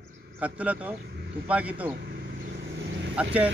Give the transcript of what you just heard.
కత్తులతో, తుపాకీతో హత్య.